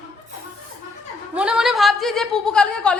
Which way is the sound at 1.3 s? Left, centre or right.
Centre.